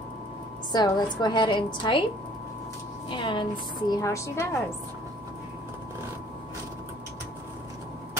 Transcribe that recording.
So let's go ahead and type and see how she does.